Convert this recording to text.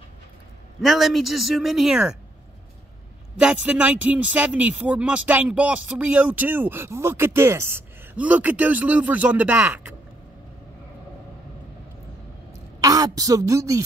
Now let me just zoom in here. That's the 1970 Ford Mustang Boss 302. Look at this. Look at those louvers on the back. Absolutely